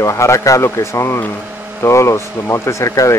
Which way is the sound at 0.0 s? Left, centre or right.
Left.